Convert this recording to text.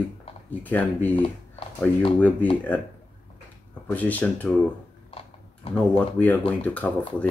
You can be, or you will be at a position to know what we are going to cover for this.